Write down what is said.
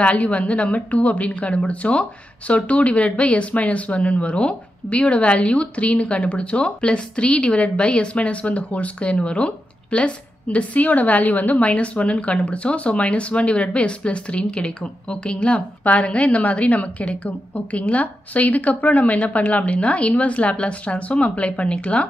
Value வந்து நம்ம 2 அப்படின்னு கண்டுபிடிச்சோம். So 2 divide by s minus 1ன்னு வரும். பியோட வேல்யூ 3ன்னு கண்டுபிடிச்சோம். Plus 3 divide by s minus 1 whole ஸ்கொயர்னு வரும். ப்ளஸ் இந்த சியோட வேல்யூ வந்து மைனஸ் 1ன்னு கண்டுபிடிச்சோம். So minus 1 divide by s plus 3ன்னு கிடைக்கும். ஓகேங்களா? பாருங்கள், இந்த மாதிரி நமக்கு கிடைக்கும். ஓகேங்களா? ஸோ இதுக்கப்புறம் நம்ம என்ன பண்ணலாம் அப்படின்னா inverse Laplace transform apply பண்ணிக்கலாம்.